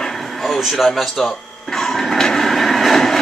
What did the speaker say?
Oh shit, I messed up.